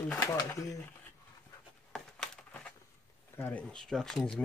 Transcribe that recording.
Part here. Got an instructions.